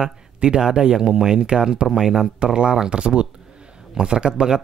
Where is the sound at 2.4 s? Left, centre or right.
Right.